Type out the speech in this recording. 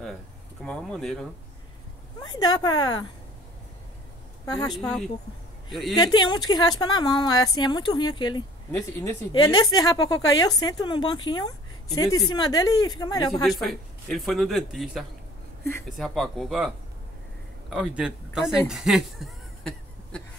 É, fica mais uma maneira, né? Mas dá pra raspar um pouco. Porque tem uns que raspa na mão, é assim, é muito ruim aquele. Nesse dia... Nesse de rapa-coco aí, eu sento num banquinho, sento em cima dele e fica melhor pra raspar. Ele foi no dentista. Esse rapacoco, ó. Olha os dentes, tá sem dente.